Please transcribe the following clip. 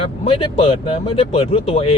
ไม่ได้เปิดนะไม่ได้เปิดเพื่อตัวเอง